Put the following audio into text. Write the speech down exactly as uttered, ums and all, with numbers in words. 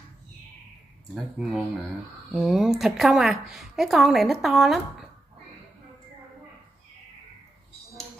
Nó cũng ngon nè. Ừ, thịt không à. Cái con này nó to lắm.